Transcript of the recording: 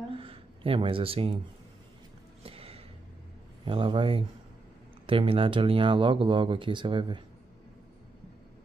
É, mas assim, ela vai terminar de alinhar logo logo aqui, você vai ver.